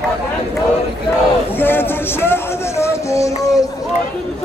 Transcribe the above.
وقاتل شعب الظروف.